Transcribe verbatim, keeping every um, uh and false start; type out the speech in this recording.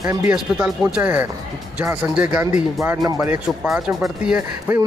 MB अस्पताल पहुंचा है, जहां संजय गांधी वार्ड नंबर एक सौ पाँच में भर्ती है। वहीं।